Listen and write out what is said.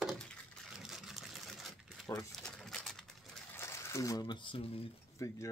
First Umamusume figure.